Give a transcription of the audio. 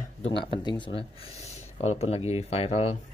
Itu nggak penting sebenarnya, walaupun lagi viral.